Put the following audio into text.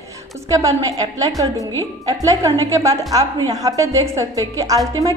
उसके बाद मैं अप्लाई कर दूंगी। अप्लाई करने के बाद आप यहाँ पे देख सकते हैं कि अल्टीमा।